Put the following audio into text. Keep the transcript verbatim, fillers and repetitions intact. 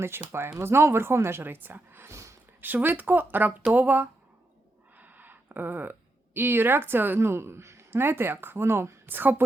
Не чіпаємо. Знову Верховна Жриця. Швидко, раптово. Е, і реакція, ну, знаєте як, воно схопило.